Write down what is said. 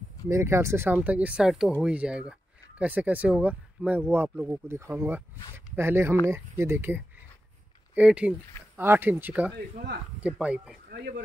मेरे ख्याल से शाम तक इस साइड तो हो ही जाएगा। कैसे कैसे होगा मैं वो आप लोगों को दिखाऊंगा। पहले हमने ये देखे 8 इंच का ये पाइप है।